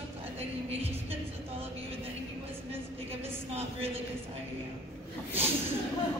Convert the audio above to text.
Glad that he made friends with all of you and that he wasn't as big of a snob really as I am.